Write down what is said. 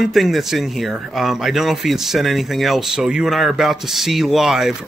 One thing that's in here, I don't know if he had sent anything else, so you and I are about to see live.